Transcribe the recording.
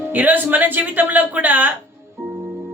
ఈరోజు మన జీవితంలో కూడా.